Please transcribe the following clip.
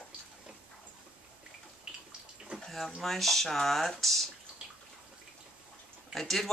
Have my shot. I did